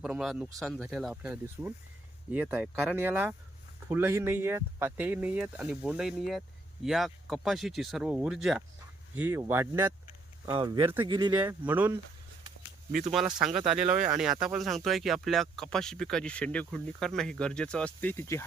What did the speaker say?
प्रमाणात नुकसान झालेलं आपल्याला दिसून येत आहे, कारण याला फुलंही नाही आहेत, पात्याही नाही आहेत आणि बोंडही नाही आहेत. या कपाशीची सर्व ऊर्जा ही वाढण्यात व्यर्थ गेलेली आहे. म्हणून मी तुम्हाला सांगत आलेलो आहे आणि आता पण सांगतोय की आपल्या कपाशी पिकाची शेंडे खुडणी करणं हे गरजेचं असते. तिची.